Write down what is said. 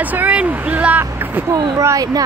So we're in Blackpool right now.